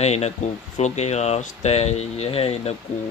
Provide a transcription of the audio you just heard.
Heinäkuun vlogi heinäkuu.